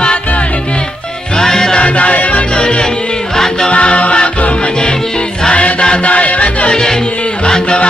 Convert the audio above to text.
Sae tata ebatole, abantu bao bakomanye. Sae tata ebatole, abantu.